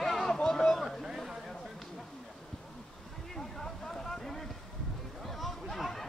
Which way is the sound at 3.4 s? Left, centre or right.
Centre.